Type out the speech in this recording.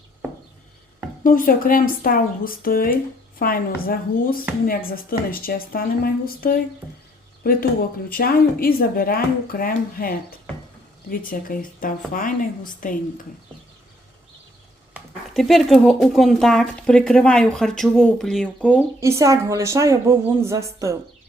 Ну все, крем став густий, файно загус, він як застине, ще стане май густий. Плиту виключаю і забираю крем гет. Дивіться, який став файний, густенький. Тепер його у контакт прикриваю харчову плівку і сяк го лишаю, аби він застив.